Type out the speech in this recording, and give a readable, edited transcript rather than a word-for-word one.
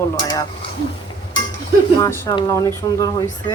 বলো আয়াত। মাশাআল্লাহ অনেক সুন্দর হয়েছে।